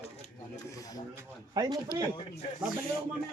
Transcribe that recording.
Ay mo, pre. Babalik ako mamaya.